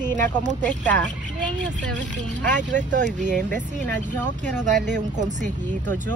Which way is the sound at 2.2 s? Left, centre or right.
Right.